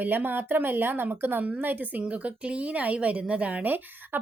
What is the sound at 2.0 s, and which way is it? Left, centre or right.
Speech, right.